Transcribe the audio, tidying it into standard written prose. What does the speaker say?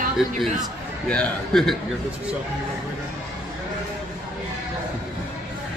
It is, yeah. You gonna put some stuff in your mouth later?